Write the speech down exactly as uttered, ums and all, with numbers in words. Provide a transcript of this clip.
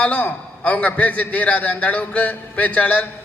அவங்க பேசி தீராது, அந்த அளவுக்கு பேச்சாளர்.